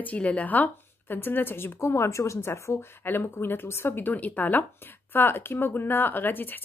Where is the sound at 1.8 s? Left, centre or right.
Left.